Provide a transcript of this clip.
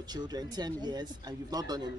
Children 10 years and you've not done anything.